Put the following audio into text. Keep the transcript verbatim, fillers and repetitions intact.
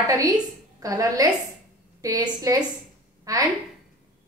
Water is colorless, tasteless and